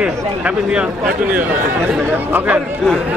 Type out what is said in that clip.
Happy New Year. Happy New Year. Okay.